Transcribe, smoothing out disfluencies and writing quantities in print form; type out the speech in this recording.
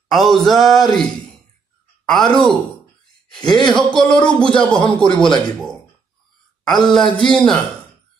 আউজাৰি, আৰু সেইসকলৰো বোজা বহন কৰিব লাগিব। আল্লাজিনা।